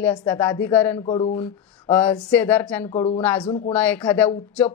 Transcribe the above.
असतात अधिकाऱ्यांकडून, शेजारच्यांकडून, अजून कुणा एखाद्या उच्च.